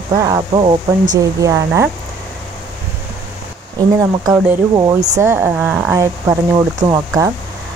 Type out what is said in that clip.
App open ചെയ്യുകയാണ്. ഇനി നമുക്കവിടെ ഒരു വോയിസ് പറഞ്ഞു കൊടുത്ത് നോക്കാം.